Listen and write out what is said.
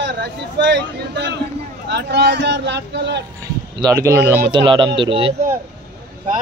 లాడ్కల్ మొత్తం లాడ్ అమ్ముతారు ఇది.